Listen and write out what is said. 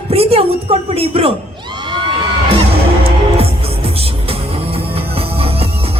ಪ್ರೀತಿಯ ಮುತ್ಕೊಟ್ಬಿಡಿ ಇಬ್ರು.